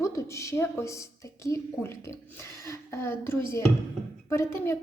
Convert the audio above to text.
Будуть ще ось такі кульки. Друзі, перед тим як